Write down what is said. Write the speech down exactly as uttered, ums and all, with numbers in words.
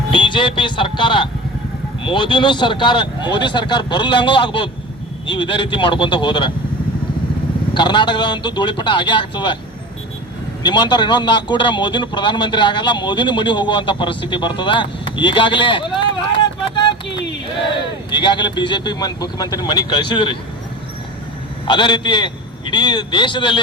BJP ಸರ್ಕಾರ, ಮೋದಿನೂ ಸರ್ಕಾರ, ಮೋದಿ ಸರ್ಕಾರ ಬರ್ಲಂಗೂ ಆಗ್ಬೋದು. ನೀವು ಇದೇ ರೀತಿ ಮಾಡ್ಕೊಂತ ಹೋದ್ರ ಕರ್ನಾಟಕದಂತೂ ಧೂಳಿಪಟ ಆಗೇ ಆಗ್ತದ. ನಿಮ್ಮಂತವ್ರು ಇನ್ನೊಂದ್ ನಾಲ್ಕು ಕೂಡ್ರೆ ಮೋದಿನೂ ಪ್ರಧಾನಮಂತ್ರಿ ಆಗಲ್ಲ, ಮೋದಿನೂ ಮನಿ ಹೋಗುವಂತ ಪರಿಸ್ಥಿತಿ ಬರ್ತದ. ಈಗಾಗಲೇ ಈಗಾಗಲೇ ಬಿಜೆಪಿ ಮುಖ್ಯಮಂತ್ರಿ ಮನಿ ಕಳಿಸಿದ್ರಿ. ಅದೇ ರೀತಿ ಇಡೀ ದೇಶದಲ್ಲಿ.